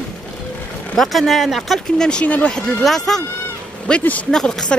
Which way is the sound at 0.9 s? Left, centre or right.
Centre.